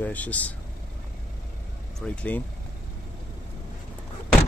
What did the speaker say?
Spacious, very clean.